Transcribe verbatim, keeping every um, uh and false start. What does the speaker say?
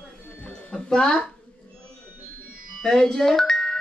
আব্বা, এই যে।